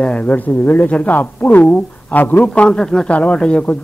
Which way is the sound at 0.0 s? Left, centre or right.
Centre.